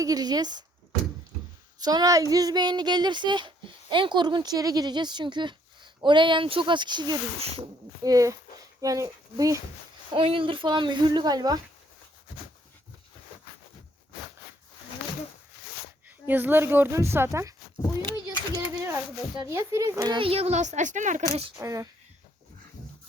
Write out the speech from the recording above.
Gireceğiz. Sonra 100 beğeni gelirse en korkunç yere gireceğiz. Çünkü oraya yani çok az kişi giriyor. Yani bir 10 yıldır falan mühürlü galiba. Yazıları gördünüz zaten. Oyun videosu gelebilir arkadaşlar. Ya Free Fire ya Brawl Stars, değil mi arkadaş? Aynen.